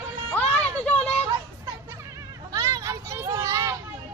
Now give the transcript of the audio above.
Oh, ito Julie! Ma'am, ayos ayos.